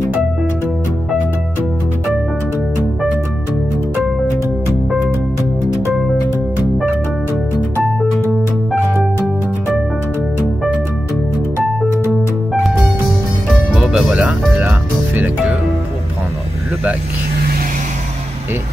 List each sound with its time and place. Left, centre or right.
13.7 s music: centre
14.5 s music: right